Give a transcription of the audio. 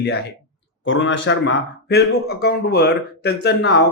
आहे. करुणा शर्मा फेसबुक अकाउंटवर त्यांचं नाव.